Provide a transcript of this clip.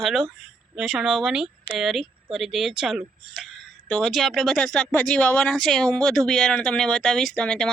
હાલો, લસણ વાવવાની તૈયારી કરી દઈએ ચાલુ. તો હજી આપણે બધા શાકભાજી વાવવાના છે. હું બધું બિયારણ તમને બતાવીશ. તમે તમારા.